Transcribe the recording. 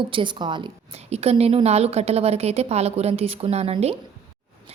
Cook చేసుకోవాలి. ఇక్కడ నేను 4 కట్టల వరకు అయితే పాలకూరని తీసుకున్నానండి.